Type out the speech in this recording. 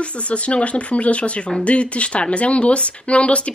Se vocês não gostam de perfumes doces, vocês vão detestar. Mas é um doce, não é um doce tipo